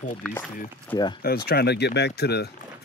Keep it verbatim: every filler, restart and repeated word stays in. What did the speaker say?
Pulled these two. Yeah. I was trying to get back to the.